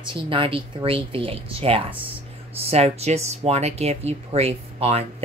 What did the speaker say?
1993 VHS. So just want to give you proof on